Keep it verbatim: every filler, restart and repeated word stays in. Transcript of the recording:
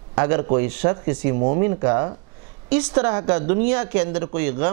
अगर कोई शख्स किसी मोमिन का इस तरह का दुनिया के अंदर कोई गम।